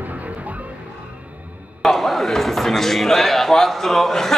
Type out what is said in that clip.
Il funzionamento. 3, 4.